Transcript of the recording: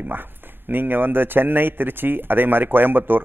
நீங்கள் வந்து சென்னை, திருச்சி, அதே மாதிரி கோயம்புத்தூர்.